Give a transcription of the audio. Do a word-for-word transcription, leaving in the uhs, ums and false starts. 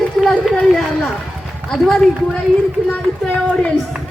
ഒരിക്കലും അവർക്ക് കഴിയാറില്ല. അത് മതി, കൂടെ ഈ ഇരിക്കുന്ന ഇത്രയും ഓഡിയൻസ്.